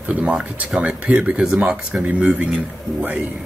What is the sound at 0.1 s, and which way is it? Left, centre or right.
Speech, centre.